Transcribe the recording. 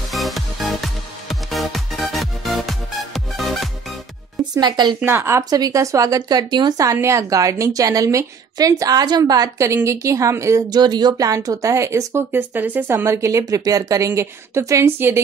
मैं कल्पना आप सभी का स्वागत करती हूँ सान्या गार्डनिंग चैनल में। फ्रेंड्स, आज हम बात करेंगे कि हम जो रियो प्लांट होता है इसको किस तरह से समर के लिए प्रिपेयर करेंगे। तो फ्रेंड्स, ये